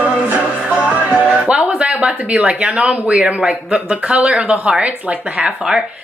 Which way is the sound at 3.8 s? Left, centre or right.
Right.